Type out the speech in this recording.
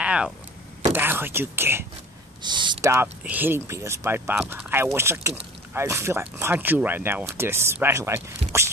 Ow. That's what you get. Stop hitting people, SpongeBob. I wish I could. I feel like punch you right now with this. Especially like.